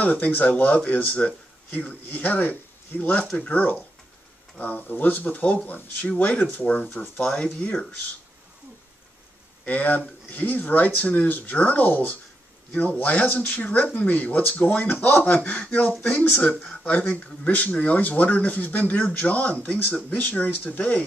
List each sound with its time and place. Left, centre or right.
0.0 s speech: left
7.2 s speech: centre
9.7 s speech: left